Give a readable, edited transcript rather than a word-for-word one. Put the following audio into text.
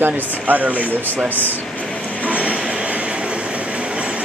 Gun is utterly useless.